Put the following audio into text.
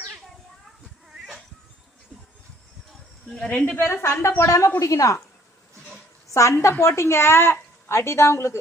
ரெண்டு பேரும் சண்டை போடாம குடிக்கணும். சண்டை போட்டீங்க அடிதான் உங்களுக்கு.